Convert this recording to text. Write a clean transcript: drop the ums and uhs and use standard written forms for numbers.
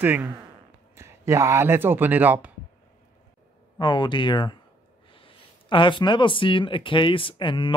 Thing. Yeah, let's open it up. Oh dear. I have never seen a case and